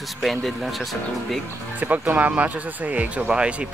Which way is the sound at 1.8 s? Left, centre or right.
Right.